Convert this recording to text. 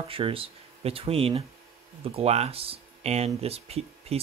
Structures between the glass and this piece.